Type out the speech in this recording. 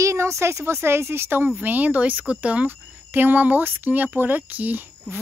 E não sei se vocês estão vendo ou escutando, tem uma mosquinha por aqui.